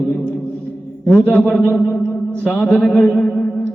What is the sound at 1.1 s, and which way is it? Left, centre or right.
Speech, left.